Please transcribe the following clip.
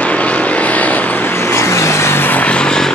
(no speech)